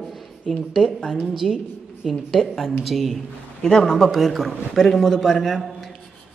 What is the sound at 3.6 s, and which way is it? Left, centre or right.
Speech, centre.